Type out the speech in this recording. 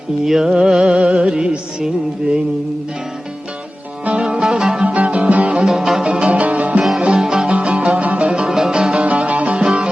Yarisin benim.